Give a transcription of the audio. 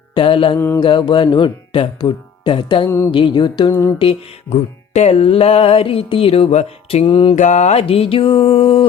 ಲಂಗವನುಟ್ಟ ಪುಟ್ಟ ತಂಗಿಯು ತುಂಟಿ ಗುಟ್ಟೆಲ್ಲ ಅರಿತಿರುವ ಶೃಂಗಾರಿಯೂ.